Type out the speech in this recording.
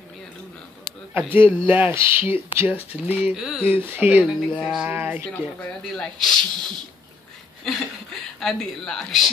Me a new number. I did a lot of shit just to live this here life. I did like shit. I did like shit.